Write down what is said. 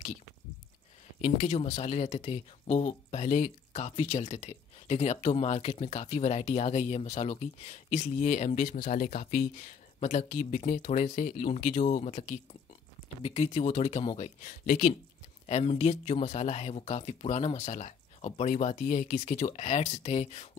की। इनके जो मसाले रहते थे वो पहले काफ़ी चलते थे, लेकिन अब तो मार्केट में काफ़ी वैरायटी आ गई है मसालों की, इसलिए MDH मसाले काफ़ी मतलब कि बिकने थोड़े से उनकी जो मतलब कि बिक्री थी वो थोड़ी कम हो गई। लेकिन MDH जो मसाला है वो काफ़ी पुराना मसाला है और बड़ी बात यह है कि इसके जो एड्स थे।